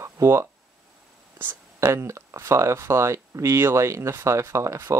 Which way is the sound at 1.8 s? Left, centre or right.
Right.